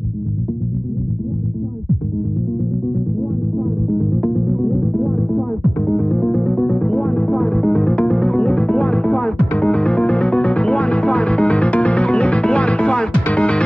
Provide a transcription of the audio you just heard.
One time. One time. One time.